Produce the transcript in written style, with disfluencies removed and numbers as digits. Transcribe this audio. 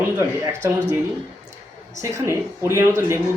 জলে 1 চামচ দিয়ে দিন। সেখানে পরিমাণ মতো লেবু।